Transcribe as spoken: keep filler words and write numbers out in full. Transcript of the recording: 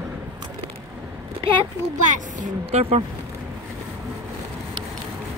Purple bus. Careful.